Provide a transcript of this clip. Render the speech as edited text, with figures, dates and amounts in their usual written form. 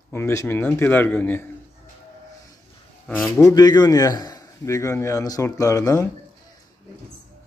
15 mingdan pelargoniya. Bu begoniya, begoniyani sortlaridan.